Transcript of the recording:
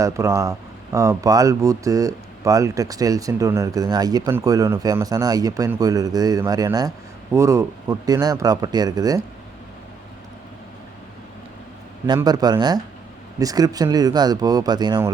அப்புறம் பால் பூத்து, பால் டெக்ஸ்டைல்ஸுன்ட்டு ஒன்று இருக்குதுங்க. ஐயப்பன் கோயில் ஒன்று, ஃபேமஸான ஐயப்பன் கோயில் இருக்குது. இது மாதிரியான ஊர் ஒட்டின ப்ராப்பர்ட்டியாக இருக்குது. நம்பர் பாருங்கள், டிஸ்கிரிப்ஷன்லேயும் இருக்கும். அது போக பார்த்தீங்கன்னா உங்களுக்கு.